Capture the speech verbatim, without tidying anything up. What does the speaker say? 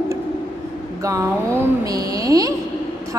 गांव में।